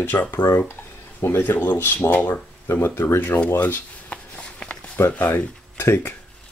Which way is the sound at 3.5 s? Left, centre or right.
Left.